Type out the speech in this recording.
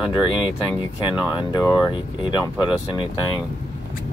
Under anything you cannot endure. He don't put us anything.